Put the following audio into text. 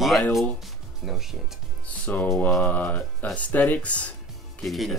Mile. No shit. So, aesthetics, KD.